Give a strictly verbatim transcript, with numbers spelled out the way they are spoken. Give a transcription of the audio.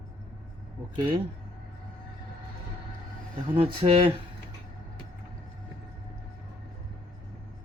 ওকে, এখন হচ্ছে।